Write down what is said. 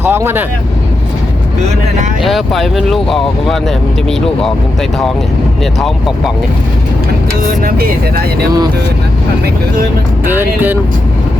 ท้องมันน่ะ เกินเลยนะ เออปล่อยมันลูกออกมาเนี่ยมันจะมีลูกออกตรงใต้ท้องเนี่ยเนี่ยท้องป่องๆเนี่ย มันเกินนะพี่เสียดายอย่างเดียวมันเกินนะมันไม่เกิน เกินเกิน